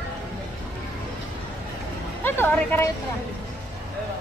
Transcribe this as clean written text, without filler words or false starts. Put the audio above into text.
Ito, ari karay.